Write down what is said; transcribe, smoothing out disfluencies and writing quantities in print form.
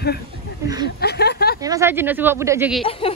Memang saja nak suruh budak jerit.